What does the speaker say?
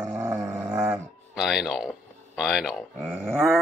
I know, I know.